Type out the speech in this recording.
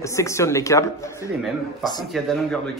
Sectionne les câbles. C'est les mêmes. Par contre, il y a de la longueur de